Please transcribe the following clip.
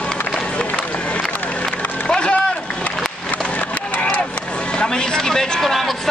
Pozor! Kamenický Bčko nám.